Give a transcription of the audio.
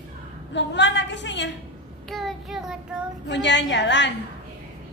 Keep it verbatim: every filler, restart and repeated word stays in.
Mau kemana Kesyanya? Mau jalan-jalan?